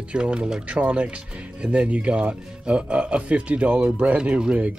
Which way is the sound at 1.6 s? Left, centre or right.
Right.